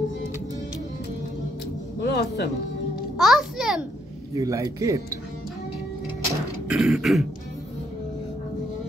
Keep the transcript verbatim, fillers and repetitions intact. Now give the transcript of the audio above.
Awesome. Awesome. You like it?